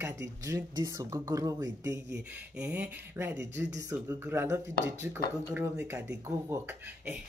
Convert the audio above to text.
I dey drink this ogogoro wey dey here. Eh? Make I dey drink this ogogoro. I no fit dey drink ogogoro make I dey go work. Eh?